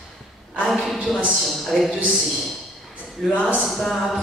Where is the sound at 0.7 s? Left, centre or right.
Centre.